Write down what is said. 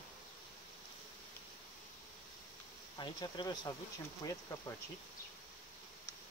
Aici trebuie să aducem puiet căpăcit.